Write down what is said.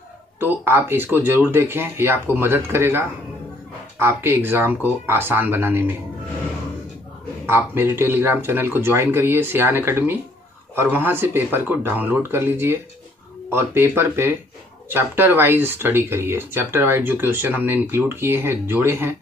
तो आप इसको ज़रूर देखें, ये आपको मदद करेगा आपके एग्ज़ाम को आसान बनाने में। आप मेरे टेलीग्राम चैनल को ज्वाइन करिए सियान एकेडमी, और वहाँ से पेपर को डाउनलोड कर लीजिए और पेपर पे chapter wise study करिए। चैप्टर वाइज जो क्वेश्चन हमने इंक्लूड किए हैं, जोड़े हैं।